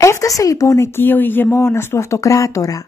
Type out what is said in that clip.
Έφτασε λοιπόν εκεί ο ηγεμόνας του αυτοκράτορα.